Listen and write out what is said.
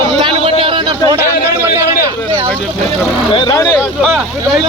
దాన్ని కొట్టారంట.